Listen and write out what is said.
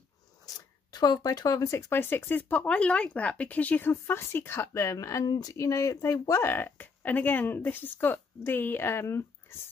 12 by 12 and 6 by 6s, but I like that because you can fussy cut them and, you know, they work. And again, this has got the